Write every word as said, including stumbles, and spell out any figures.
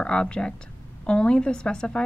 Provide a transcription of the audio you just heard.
Object. Only the specified